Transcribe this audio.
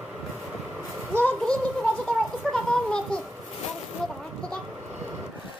ये है green leafy vegetable, इसको कहते हैं मेथी, नहीं करना, ठीक है।